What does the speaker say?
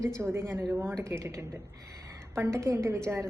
ഒരു ചോദ്യം ഞാൻ ഒരുപാട് കേട്ടിട്ടുണ്ട്. പണ്ടൊക്കെ എന്റെ വിചാരം.